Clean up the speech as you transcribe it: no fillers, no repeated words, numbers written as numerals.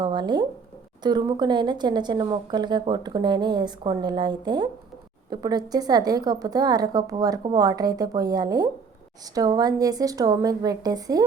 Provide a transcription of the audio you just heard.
తురుముకునైనా చిన్న చిన్న ముక్కలుగా కొట్టుకునైనా వేసుకోండి ఇలా అయితే. ఇప్పుడు వచ్చేసి అదే కప్పుతో అరకప్పు వరకు వాటర్ అయితే పోయాలి. స్టవ్ ఆన్ చేసి స్టవ్ మీద పెట్టేసి.